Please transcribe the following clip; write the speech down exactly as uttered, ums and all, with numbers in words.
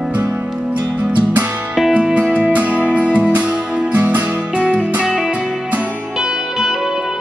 (no speech)